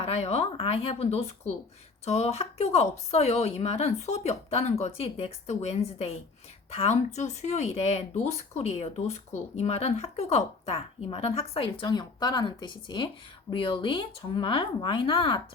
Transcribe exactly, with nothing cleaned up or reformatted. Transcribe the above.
알아요? I have no school. 저 학교가 없어요. 이 말은 수업이 없다는 거지. Next Wednesday. 다음 주 수요일에 no school이에요. No school. 이 말은 학교가 없다. 이 말은 학사 일정이 없다라는 뜻이지. Really? 정말? Why not?